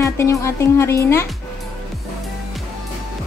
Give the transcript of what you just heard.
Natin yung ating harina.